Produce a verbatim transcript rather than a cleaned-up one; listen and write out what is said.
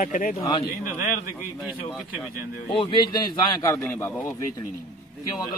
ہاں جی۔ ایہدے زہر دے کی کی شو کتھے ویچدے ہو؟ اوہ ویچدے نیں، ضائع کردے نیں بابا، اوہ ویچنی نہیں ہوندی۔ کیوں؟